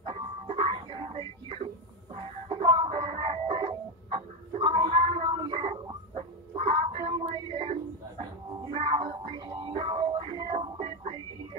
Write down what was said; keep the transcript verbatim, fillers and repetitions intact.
I can take you for the last day. All night long, yeah. I've been waiting. Now there'll be no hesitation.